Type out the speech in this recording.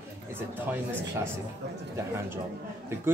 It's a timeless classic, the handjob. The good.